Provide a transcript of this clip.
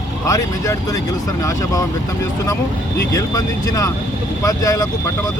భారీ మెజార్టీతోనే గెలుస్తారని ఆశాభావం వ్యక్తం చేస్తున్నాము. ఈ గెలుపొందించిన ఉపాధ్యాయులకు, పట్టభద్రులకు.